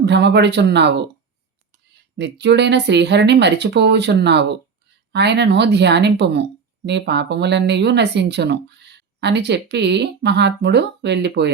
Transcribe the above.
భ్రమపడుచున్నావు. నిత్యుడైన శ్రీహరిని మరిచిపోవుచున్నావు. ఆయనను ధ్యానింపుము, నీ పాపములన్నీయూ నశించును అని చెప్పి మహాత్ముడు వెళ్ళిపోయాడు.